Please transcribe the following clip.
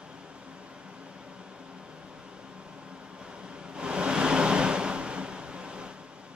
(no speech)